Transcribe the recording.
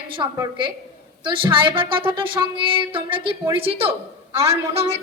সম্পর্কে। তো সাইবার কথাটার সঙ্গে তোমরা কি পরিচিত? আমার মনে হয়।